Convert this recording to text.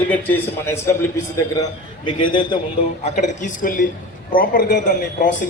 చేసి మన SWPC దగ్గర మీకు ఏదైతే ఉందో అక్కడికి తీసుకెళ్ళి ప్రాపర్గా దాన్ని ప్రాసెసింగ్.